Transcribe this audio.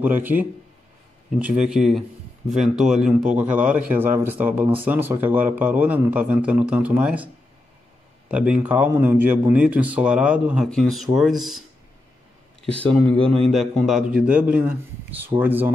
Por aqui. A gente vê que ventou ali um pouco aquela hora que as árvores estavam balançando, só que agora parou, né? Não tá ventando tanto mais. Tá bem calmo, né? Um dia bonito, ensolarado, aqui em Swords, que se eu não me engano ainda é condado de Dublin, né? Swords é o